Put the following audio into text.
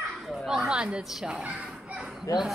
梦幻的球。不用。